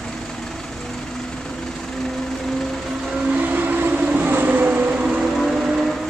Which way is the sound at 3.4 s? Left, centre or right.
Right.